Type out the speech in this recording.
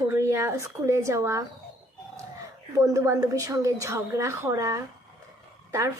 করিয়া স্কুলে যাওয়া, বন্ধু বান্ধবীর সঙ্গে ঝগড়া করা, তার।